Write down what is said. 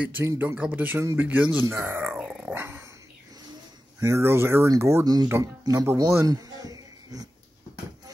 18 dunk competition begins now. Here goes Aaron Gordon, dunk number 1.